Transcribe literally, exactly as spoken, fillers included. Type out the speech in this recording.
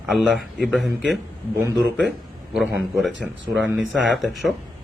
আল্লাহ ইব্রাহিমকে বন্ধুরূপে গ্রহণ করেছেন। সূরা নিসা আয়াত একশো।